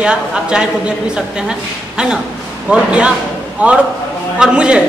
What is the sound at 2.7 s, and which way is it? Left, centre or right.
A man's voice, centre.